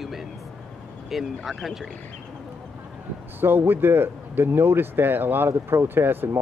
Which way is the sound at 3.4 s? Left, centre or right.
Right.